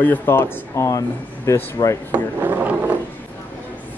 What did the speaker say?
What are your thoughts on this right here?